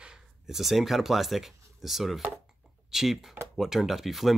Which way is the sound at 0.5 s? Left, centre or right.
Centre.